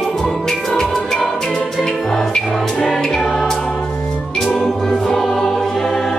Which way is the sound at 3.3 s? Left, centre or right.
Centre.